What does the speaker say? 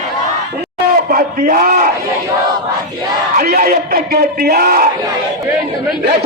பாத்தியா? அநியாயத்தை கேட்டியா?